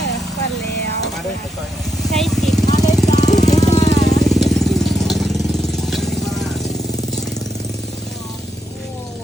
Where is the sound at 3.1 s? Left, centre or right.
Left.